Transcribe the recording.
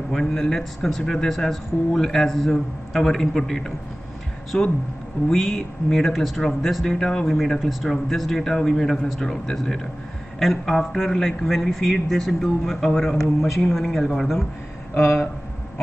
Point. Let's consider this as whole as our input data. So we made a cluster of this data, we made a cluster of this data, we made a cluster of this data. And after, like, when we feed this into our machine learning algorithm,